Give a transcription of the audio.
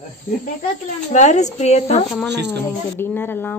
Where is Priyata? அப்புறமா நாங்கள் இங்கே டின்னர் எல்லாம்.